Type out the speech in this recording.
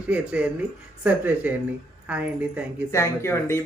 Share చేయండి, subscribe చేయండి. Hi అండి, thank you. Thank you అండి.